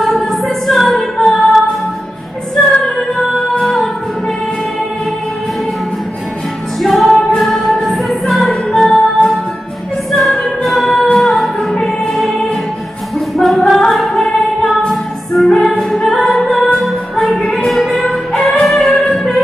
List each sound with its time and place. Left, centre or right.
0.0 s music: centre
3.6 s music: centre
6.8 s music: centre
13.4 s music: centre
17.4 s music: centre
17.6 s music: centre
18.0 s music: centre